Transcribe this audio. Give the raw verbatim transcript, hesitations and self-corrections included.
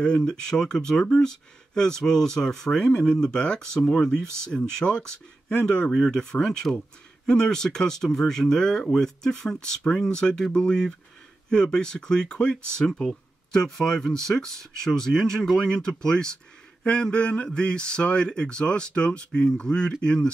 And shock absorbers, as well as our frame, and in the back some more leafs and shocks, and our rear differential. And there's the custom version there with different springs, I do believe. Yeah, basically quite simple. Step five and six shows the engine going into place, and then the side exhaust dumps being glued in the